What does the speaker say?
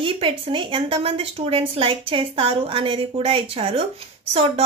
ఈ పెట్స్ని ఎంతమంది students like చేస్తారు అనేది కూడా ఇచ్చారు. సో.